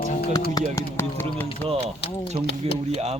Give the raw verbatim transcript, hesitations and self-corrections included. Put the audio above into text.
잠깐 그 이야기를 우리 들으면서 전국의 우리 암.